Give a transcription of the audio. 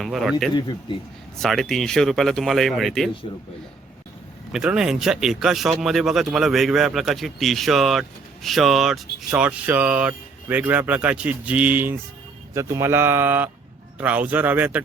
Number वाटेल. 350. 350 रुपयाला तुम्हाला हे मिळतील. 350 रुपयाला. मित्रांनो, ह्यांच्या एका शॉपमध्ये बघा, तुम्हाला वेगवेगळ्या प्रकारची T shirt, shirt, short shirt, वेगवेगळ्या प्रकारची जीन्स, जर तुम्हाला ट्राउझर हवे तर.